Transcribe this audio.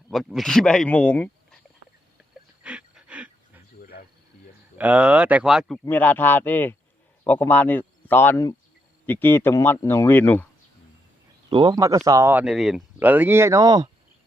บางที บ่ายโมง แต่ว่าจุกมีราคาទេ บอกมานี่สอนจิกี้ตรงมัดโรงเรียนนู่น ตัวมันก็สอนในเรียน แล้วอย่างเงี้ยเนาะ